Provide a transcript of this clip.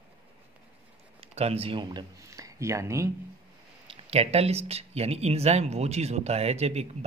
Consumed. यानी catalyst यानी enzyme वो चीज़ होता है जब एक।